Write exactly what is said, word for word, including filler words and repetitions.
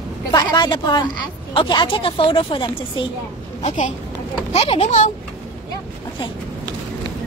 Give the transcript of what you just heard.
By, by the pond. Okay, I'll take a photo for them to see. Yeah. Okay. Hết rồi đúng không? Yep. Okay.